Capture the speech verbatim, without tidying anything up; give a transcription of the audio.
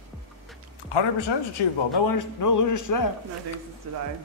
one hundred percent is achievable. No winners, no losers today. No losers today.